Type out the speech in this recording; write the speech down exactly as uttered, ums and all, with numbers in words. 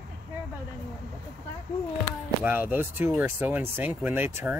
Care about anyone but the black one. Wow, those two were so in sync when they turned.